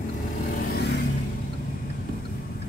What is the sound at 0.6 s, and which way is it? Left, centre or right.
Vehicle, left.